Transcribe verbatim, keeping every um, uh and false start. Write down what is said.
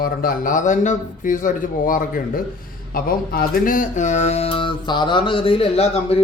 പോകാറുണ്ട്, അല്ലാതെ തന്നെ ഫ്യൂസ് അടിച്ച് പോകാറൊക്കെ ഉണ്ട്. അപ്പം അതിന് ആ, സാധാരണഗതിയിൽ എല്ലാ കമ്പനി.